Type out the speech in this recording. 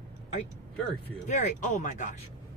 Very few. Very, oh my gosh.